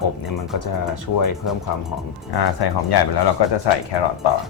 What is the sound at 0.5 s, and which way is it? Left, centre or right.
Speech, left.